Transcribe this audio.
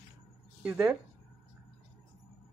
Is there?